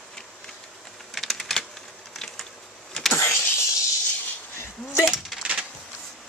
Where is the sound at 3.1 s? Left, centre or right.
Left.